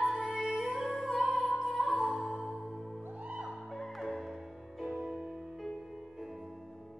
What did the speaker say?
You are gone.